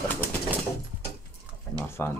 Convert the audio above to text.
Not fan.